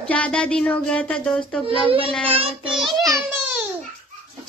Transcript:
ज़्यादा दिन हो गया था दोस्तों ब्लॉग बनाया हुआ, तो इसके।